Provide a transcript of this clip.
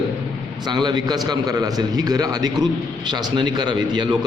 चांगला विकास काम करायला असेल, ही घरं अधिकृत शासनाने करावीत या लोक.